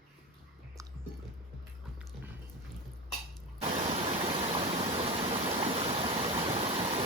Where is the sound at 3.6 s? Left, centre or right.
Right.